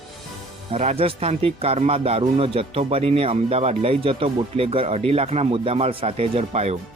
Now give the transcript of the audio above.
રાજસ્થાનથી કારમાં દારૂનો જથ્થો ભરીને અમદાવાદ લઈ જતો બુટલેગર 2.5 લાખના મુદ્દામાલ સાથે ઝડપાયો.